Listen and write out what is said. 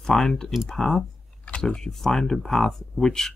Find in path. So if you find a path, which